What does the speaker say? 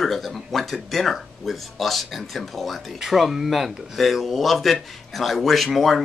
Of them went to dinner with us and Tim Pawlenty. Tremendous. They loved it, and I wish more and